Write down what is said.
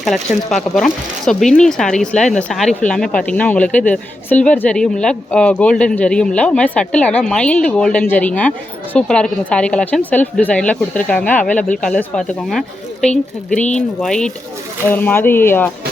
Collections பார்க்க போகிறோம். So பின்னி சாரீஸில் இந்த சாரீ ஃபுல்லாமே பார்த்தீங்கன்னா உங்களுக்கு இது சில்வர் ஜரியும் இல்லை, கோல்டன் ஜரியும் இல்லை, ஒரு மாதிரி சட்டிலான மைல்டு கோல்டன் ஜரிங்க. சூப்பராக இருக்குது இந்த சாரீ கலெக்ஷன். செல்ஃப் டிசைனில் கொடுத்துருக்காங்க. அவைலபிள் கலர்ஸ் பார்த்துக்கோங்க. Pink, green, white, ஒரு மாதிரி.